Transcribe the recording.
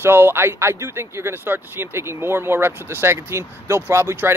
So I do think you're going to start to see him taking more and more reps with the second team. They'll probably try to